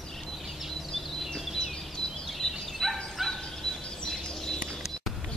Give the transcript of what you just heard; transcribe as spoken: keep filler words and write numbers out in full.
(no speech)